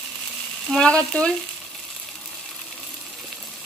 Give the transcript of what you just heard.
மிளகாத்தூள்.